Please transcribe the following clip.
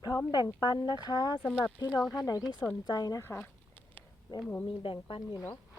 พร้อมแบ่งปันนะคะสำหรับพี่น้องท่านไหนที่สนใจนะคะ แม่หมูมีแบ่งปันอยู่เนาะ